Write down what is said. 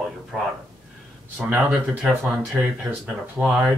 Your product. So now that the Teflon tape has been applied,